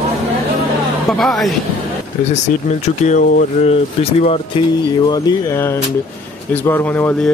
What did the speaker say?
Bye. ऐसे seat मिल चुकी है और पिछली बार थी ये वाली एंड इस बार होने वाली है।